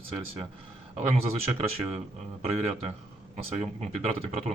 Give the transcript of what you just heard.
Цельсія. Але, ну, зазвичай краще перевіряти на своєму, ну, підбирати температуру.